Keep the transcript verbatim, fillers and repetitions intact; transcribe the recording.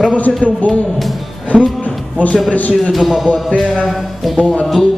Para você ter um bom fruto, você precisa de uma boa terra, um bom adubo.